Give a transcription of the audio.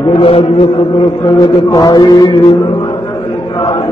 पाए।